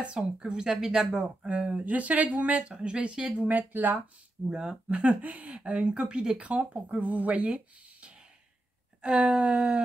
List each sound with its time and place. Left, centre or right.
0.2 s speech: centre
3.4 s speech: right
4.5 s speech: centre
4.8 s speech: right